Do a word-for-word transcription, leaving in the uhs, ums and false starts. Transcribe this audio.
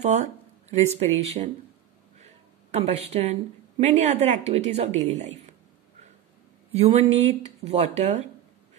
For respiration, combustion, many other activities of daily life. Human need water.